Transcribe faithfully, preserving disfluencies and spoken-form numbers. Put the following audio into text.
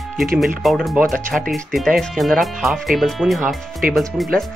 क्योंकि milk powder बहुत अच्छा टेस्ट देता है। इसके अंदर आप half table spoon या half table spoon plus.